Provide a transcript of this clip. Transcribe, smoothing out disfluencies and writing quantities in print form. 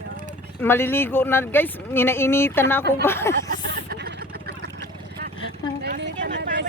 Maliligo na, guys. Inainitan na ako, guys.